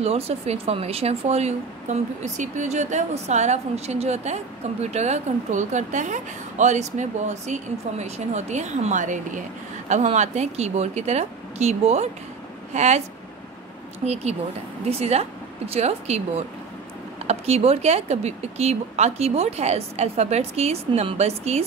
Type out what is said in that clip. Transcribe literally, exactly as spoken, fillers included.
Lots of information for you. C P U जो होता है वो सारा फंक्शन जो होता है कंप्यूटर का कंट्रोल करता है और इसमें बहुत सी इंफॉर्मेशन होती है हमारे लिए। अब हम आते हैं कीबोर्ड की तरफ। कीबोर्ड हैज़, ये कीबोर्ड है, this is a picture of keyboard. अब कीबोर्ड क्या है? कभी की keyboard has alphabets keys, numbers keys.